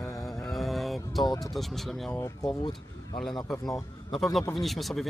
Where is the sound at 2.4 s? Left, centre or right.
Centre.